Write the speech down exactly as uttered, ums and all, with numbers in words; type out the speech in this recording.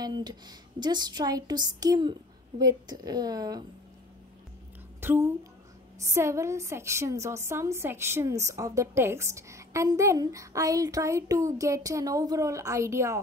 And just try to skim with uh, through several sections or some sections of the text, and then I'll try to get an overall idea.